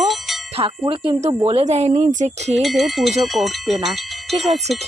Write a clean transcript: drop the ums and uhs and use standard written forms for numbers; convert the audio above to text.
ঠাকুর কিন্তু বলে দেয়নি যে খেয়ে দিয়ে পুজো করতে না, ঠিক আছে।